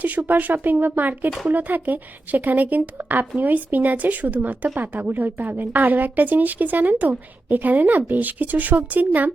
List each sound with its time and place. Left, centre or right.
0.0 s speech: right